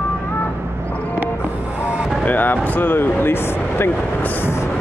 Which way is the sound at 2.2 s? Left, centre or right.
Left.